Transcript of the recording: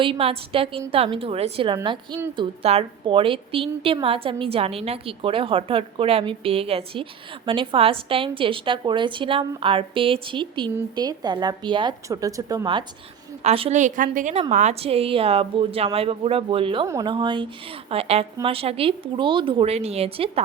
ওই মাছটা কিন্তু আমি ধরেছিলাম না, কিন্তু তারপরে তিনটে মাছ আমি জানি না কী করে হঠাৎ করে আমি পেয়ে গেছি। মানে ফার্স্ট টাইম চেষ্টা করেছিলাম আর পেয়েছি তিনটে তেলাপিয়া ছোট ছোট মাছ। আসলে এখান থেকে না মাছ এই জামাইবাবুরা বললো মনে হয় এক মাস আগেই পুরো ধরে নিয়েছে।